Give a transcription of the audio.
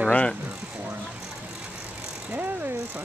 Right. Yeah, there is one.